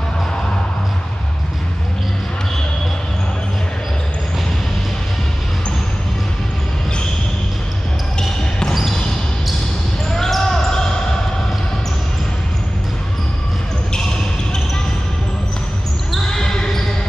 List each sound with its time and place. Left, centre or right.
8.2 s basketball bounce: centre
10.1 s basketball bounce: centre
16.3 s basketball bounce: centre